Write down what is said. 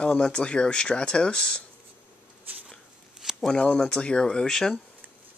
Elemental Hero Stratos, 1 Elemental Hero Ocean.